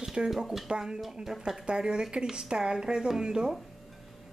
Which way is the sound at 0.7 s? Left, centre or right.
Centre.